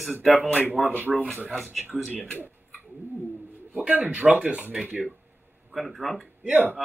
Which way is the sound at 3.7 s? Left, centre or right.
Right.